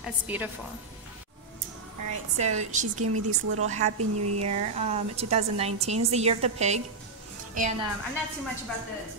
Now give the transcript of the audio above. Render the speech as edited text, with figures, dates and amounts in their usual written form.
That's beautiful. All right, so she's giving me these little Happy New Year. 2019 is the year of the pig. And I'm not too much about the